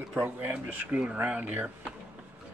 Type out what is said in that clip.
The program, just screwing around here.